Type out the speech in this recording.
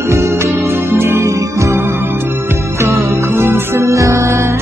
เมฆหมอกก็คงสลาย